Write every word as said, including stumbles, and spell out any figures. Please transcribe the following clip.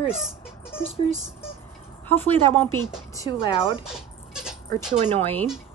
Bruce, Bruce, Bruce. Hopefully that won't be too loud or too annoying.